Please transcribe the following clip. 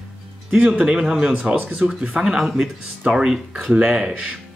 Diese Unternehmen haben wir uns rausgesucht. Wir fangen an mit Story Clash.